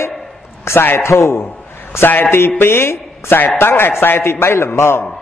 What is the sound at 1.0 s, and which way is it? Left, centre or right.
Speech, left.